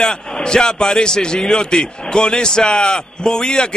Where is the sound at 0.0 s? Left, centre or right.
Left.